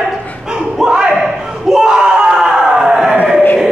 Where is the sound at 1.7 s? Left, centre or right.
Centre.